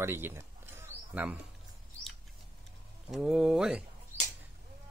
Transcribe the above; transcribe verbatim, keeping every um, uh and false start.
ได้กิน นำ โอ้ย